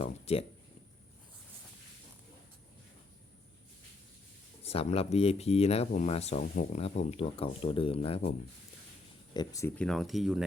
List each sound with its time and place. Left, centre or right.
0.0 s a sound: left
4.6 s speech: left
9.3 s speech: centre